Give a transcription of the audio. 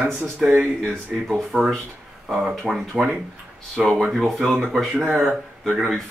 Census Day is April 1st, 2020. So when people fill in the questionnaire, they're going to be